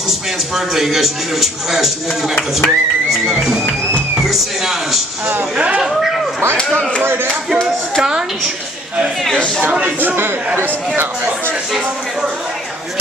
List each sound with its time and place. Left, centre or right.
0.7 s speech: centre
9.6 s speech: right
9.8 s a man's voice: right